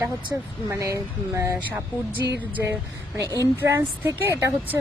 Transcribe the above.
এটা হচ্ছে মানে শাপুরজির যে মানে এন্ট্রান্স থেকে এটা হচ্ছে